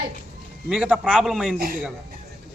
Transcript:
మిగతా ప్రాబ్లం అయింది ఉంది కదా.